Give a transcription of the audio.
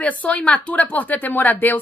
Pessoa imatura por ter temor a Deus.